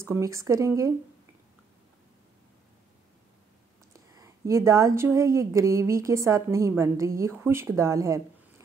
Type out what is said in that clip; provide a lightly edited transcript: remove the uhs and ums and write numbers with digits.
इसको मिक्स करेंगे। ये दाल जो है ये ग्रेवी के साथ नहीं बन रही, ये खुश्क दाल है।